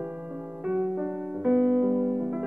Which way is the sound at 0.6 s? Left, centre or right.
Right.